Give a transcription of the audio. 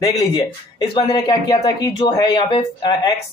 देख लीजिए इस बंदे ने क्या किया था कि जो है यहाँ पे एक्स।